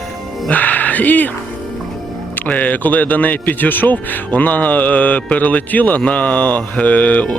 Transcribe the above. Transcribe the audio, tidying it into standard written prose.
І коли я до неї підійшов, вона перелетіла на